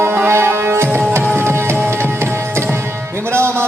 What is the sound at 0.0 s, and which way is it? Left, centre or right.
Music, right.